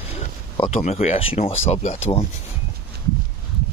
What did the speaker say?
Attól még, hogy S8 tablet van.